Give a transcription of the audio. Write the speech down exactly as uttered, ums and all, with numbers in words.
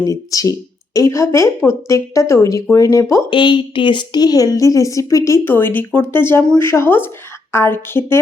নিচ্ছি। এইভাবে প্রত্যেকটা তৈরি করে নেব। এই টেস্টি হেলদি রেসিপিটি তৈরি করতে যেমন সহজ আর খেতে।